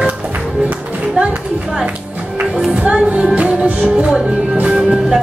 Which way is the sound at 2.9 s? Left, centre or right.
Right.